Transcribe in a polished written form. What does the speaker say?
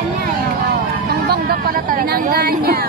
Pangbangga pala talaga yun. Binangga niya.